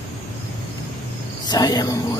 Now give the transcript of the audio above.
Saya membuat.